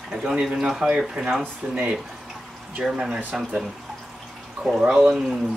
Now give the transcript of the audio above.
I don't even know how you pronounce the name. German or something. Korallen